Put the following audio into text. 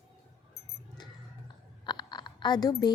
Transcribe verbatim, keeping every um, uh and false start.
ಅದು.